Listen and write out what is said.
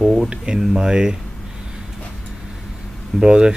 Port in my browser.